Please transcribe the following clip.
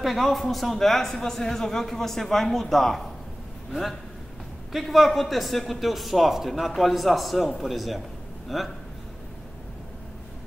Pegar uma função dessa e você resolver o que você vai mudar, né? O que que vai acontecer com o teu software na atualização, por exemplo, né?